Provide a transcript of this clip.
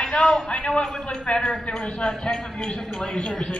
I know it would look better if there was techno music and lasers.